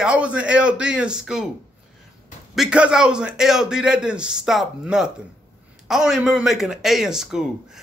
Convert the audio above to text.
I was an LD in school. Because I was an LD, that didn't stop nothing. I don't even remember making an A in school.